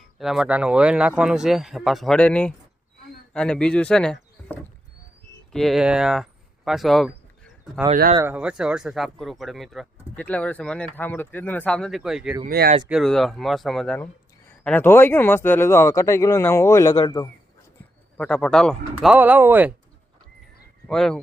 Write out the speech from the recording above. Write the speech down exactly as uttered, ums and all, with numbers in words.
એટલા માટે આનું ઓઇલ નાખવાનું છે, પાછું હળે નહીં. અને બીજું છે ને કે પાછું હવે હવે જ્યારે વર્ષે વર્ષે સાફ કરવું પડે મિત્રો. કેટલા વર્ષે મને થાંભળું તે સાફ નથી કોઈ કર્યું, મેં આજ કર્યું તો મસ્ત મજાનું. અને ધોવાઈ ગયું ને મસ્ત, એટલે જો હવે કટાઈ ગયું ને હું ઓઇલ લગાડી દઉં ફટાફટ. હાલો, લાવો લાવો ઓઇલ ઓઇલ.